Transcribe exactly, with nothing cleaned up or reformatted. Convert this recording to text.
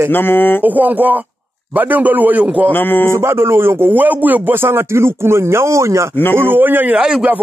Namu. O kɔ nkɔ baden dɔ wo ye nkɔ. Namu. Musoba dɔ wo ye nkɔ wɛgu ye bɔ sanga tigilu kunno ɲa o ɲa. Namu. Olu o ɲɛ ɲɛ ayi gba.